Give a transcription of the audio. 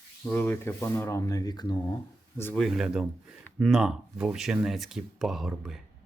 Велике панорамне вікно з виглядом на Вовчинецькі пагорби.